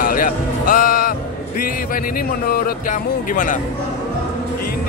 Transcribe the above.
Ya. Di event ini menurut kamu gimana? Ini.